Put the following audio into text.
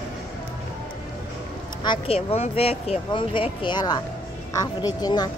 Aqui, vamos ver aqui, olha lá. Árvore de Natal.